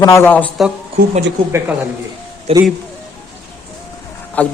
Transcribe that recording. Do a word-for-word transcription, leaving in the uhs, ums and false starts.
पण आज अवस्था खूप म्हणजे खूप बेकार झालेली आहे. तरी आज.